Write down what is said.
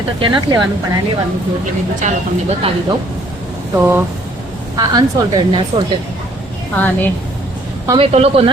તો ત્યાં નથી લેવાનું, પણ આ લેવાનું હતું એટલે મેં કીધું ચાલો તમને બતાવી દઉં. તો આ અનસોલ્ટેડ ને સોલ્ટેડ, અને અમે તો લોકો.